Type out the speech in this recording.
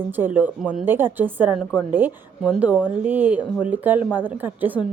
ముందే కట్ చేస్తారనుకోండి, ముందు ఓన్లీ ఉల్లికాయలు మాత్రం కట్ చేసి.